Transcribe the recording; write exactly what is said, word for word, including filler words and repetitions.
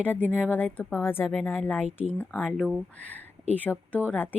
এটা দিনের বেলায় তো পাওয়া যাবে না, লাইটিং, আলো এইসব তো রাতে।